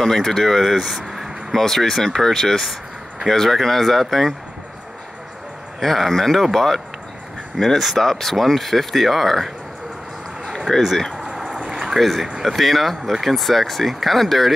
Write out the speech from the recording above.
Something to do with his most recent purchase. You guys recognize that thing? Yeah, Mendo bought Minute Stops 150R. Crazy. Crazy. Athena looking sexy. Kind of dirty.